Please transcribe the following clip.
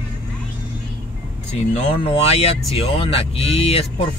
Si no, no hay acción. Aquí es por